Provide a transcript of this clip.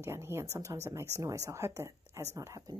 Down here, and sometimes it makes noise. So I hope that has not happened.